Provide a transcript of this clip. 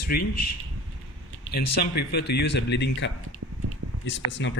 Syringe, and some prefer to use a bleeding cup. It's personal.